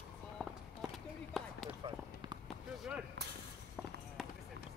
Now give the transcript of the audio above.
35. 35. Too good. Miss it, miss.